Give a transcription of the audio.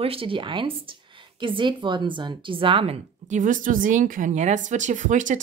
Früchte, die einst gesät worden sind, die Samen, die wirst du sehen können. Ja, das wird hier Früchte.